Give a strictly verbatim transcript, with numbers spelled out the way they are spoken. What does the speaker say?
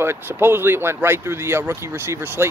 But supposedly it went right through the uh, rookie receiver slate.